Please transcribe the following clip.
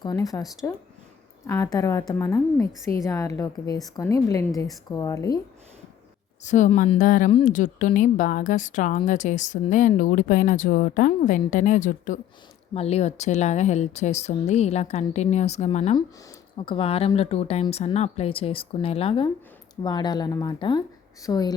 First ఆ తర్వాత మనం మిక్సీ జార్లోకి వేసుకొని బ్లెండ్ చేసుకోవాలి. సో మందారం జుట్టుని బాగా స్ట్రాంగ్గా చేస్తుంది అండ్ ఊడిపోయిన చోట వెంటనే జుట్టు మళ్ళీ వచ్చేలాగా హెల్ప్ చేస్తుంది. ఇలా కంటిన్యూస్గా మనం ఒక వారంలో 2 టైమ్స్ అన్న అప్లై చేసుకునేలాగా వాడాలన్నమాట. సో.